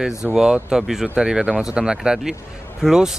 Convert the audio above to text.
Złoto, biżuterię, wiadomo co tam nakradli. Plus